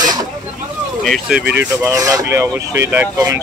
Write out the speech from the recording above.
নিশ্চয়ই ভিডিওটা ভালো লাগলে অবশ্যই লাইক, কমেন্ট।